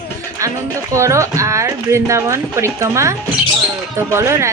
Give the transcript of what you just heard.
আনন্দ করো আর বৃন্দাবন পরিক্রমা করো। তো বলো।